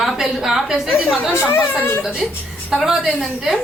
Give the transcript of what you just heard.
ఆ ఫెసిలిటీ మాత్రం కంపల్సరీ ఉంటుంది. తర్వాత ఏంటంటే.